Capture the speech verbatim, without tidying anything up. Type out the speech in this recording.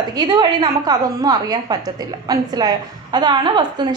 ഇതുവഴി നമുക്കതൊന്നും അറിയാൻ പറ്റത്തില്ല. മനസ്സിലായോ? അതാണ് വസ്തുനിഷ്ഠ.